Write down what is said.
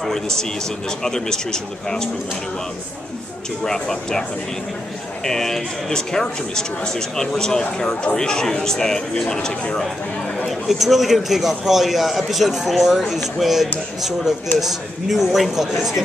For the season. There's other mysteries from the past we want to wrap up, definitely. And there's character mysteries. There's unresolved character issues that we want to take care of. It's really going to take off. Probably episode 4 is when sort of this new wrinkle is going